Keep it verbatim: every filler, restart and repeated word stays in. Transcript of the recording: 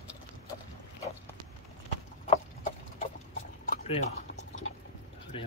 Pre oh. Pre.